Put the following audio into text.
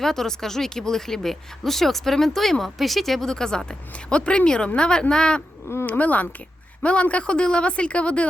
Свято розкажу, які були хліби. Ну що, експериментуємо? Пишіть, я буду казати. От, приміром, на Миланки. Миланка ходила, Василька водила.